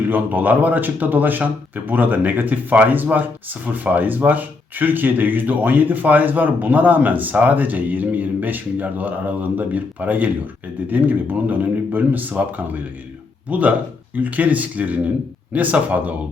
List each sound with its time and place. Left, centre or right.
0.1 s speech: right